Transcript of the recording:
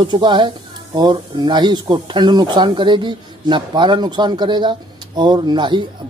हो चुका है और ना ही इसको ठंड नुकसान करेगी, ना पारा नुकसान करेगा और ना ही।